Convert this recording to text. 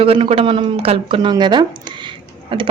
షుగర్ని కూడా మనం కలుపుకున్నాం కదా, అది.